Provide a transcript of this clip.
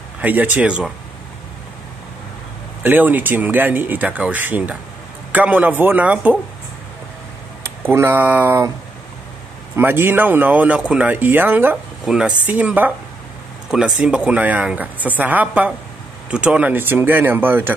Haijachezwa. Leo ni timu gani itakayoshinda? Kama unavyoona hapo kuna majina, unaona kuna Yanga, kuna Simba, kuna Simba, kuna Yanga. Sasa hapa tutaona ni timu gani ambayo.